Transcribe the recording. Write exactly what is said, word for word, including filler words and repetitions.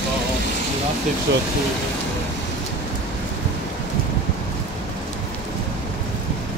War auch klassischer Tour.